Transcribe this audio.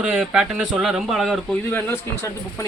ஒரு பேட்டர்னே சொல்லலாம். ரொம்ப அழகாக இருக்கும். இது வேணாலும் ஸ்க்ரீன்ஷாட் எடுத்து புக் பண்ணி.